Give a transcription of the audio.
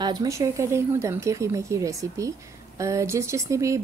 आज मैं शेयर कर रही हूँ दम के कीमे की रेसिपी। जिसने भी।